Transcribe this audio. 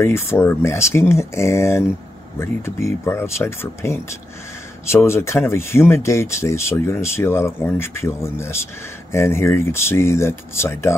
Ready for masking and ready to be brought outside for paint. So it was a kind of a humid day today, so you're going to see a lot of orange peel in this. And here you can see that Saidao